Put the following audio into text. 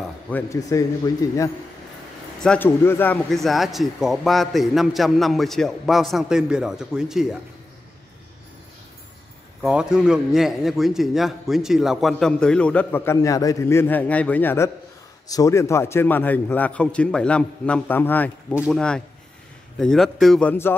Huyện Chư Sê nhé quý anh chị nhé. Gia chủ đưa ra một cái giá chỉ có 3 tỷ 550 triệu, bao sang tên bìa đỏ cho quý anh chị ạ. Có thương lượng nhẹ nha quý anh chị nhé. Quý anh chị là quan tâm tới lô đất và căn nhà đây thì liên hệ ngay với nhà đất. Số điện thoại trên màn hình là 0975 582 442 để nhà đất tư vấn rõ.